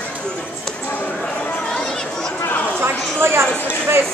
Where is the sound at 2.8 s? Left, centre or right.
Right.